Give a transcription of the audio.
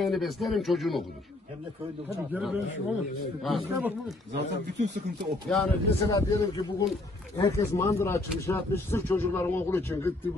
Besler hem çocuğunu okutur. Hem de köyde Geri dönüşüm olur. Zaten bütün sıkıntı o. Yani mesela diyelim ki bugün herkes mandıra açmış, yapmış, sırf çocukların okulu için gitti.